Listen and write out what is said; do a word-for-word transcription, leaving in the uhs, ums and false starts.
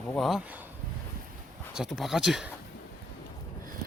뭐가? 자, 또 바깥이.